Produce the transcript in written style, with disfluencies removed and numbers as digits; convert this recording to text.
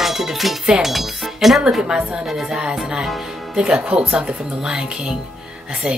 To defeat Thanos. And I look at my son in his eyes and I think I quote something from The Lion King. I say,